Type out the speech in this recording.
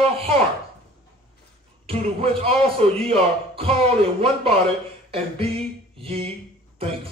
Heart, to the which also ye are called in one body, and be ye thankful.